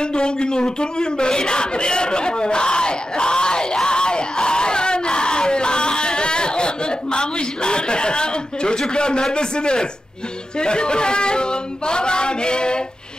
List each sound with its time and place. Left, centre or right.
0.0 s a man's voice: left